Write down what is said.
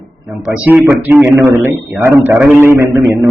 நம் பசியை பற்றியும் எண்ணுவதில்லை, யாரும் தரவில்லை என்றும்.